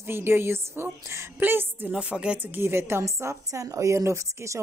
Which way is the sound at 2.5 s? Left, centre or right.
Right.